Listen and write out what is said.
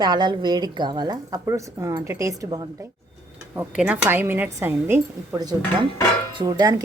పేలాలు వేడికి కావాలా, అప్పుడు అంటే టేస్ట్ బాగుంటాయి. ఓకేనా? 5 మినిట్స్ అయింది. ఇప్పుడు చూద్దాం. చూడడానికి.